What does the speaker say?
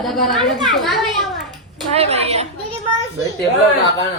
Bye bye. Table काका.